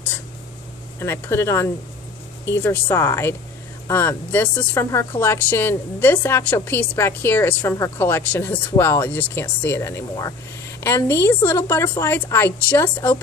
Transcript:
And I put it on either side. This is from her collection. This actual piece back here is from her collection as well. You just can't see it anymore. And these little butterflies, I just opened.